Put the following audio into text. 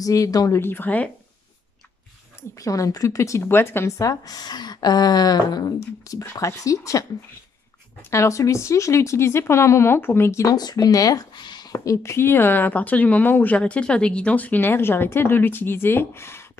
Dans le livret. Et puis on a une plus petite boîte comme ça, qui est plus pratique. Alors celui-ci, je l'ai utilisé pendant un moment pour mes guidances lunaires. Et puis à partir du moment où j'ai arrêté de faire des guidances lunaires, j'ai arrêté de l'utiliser.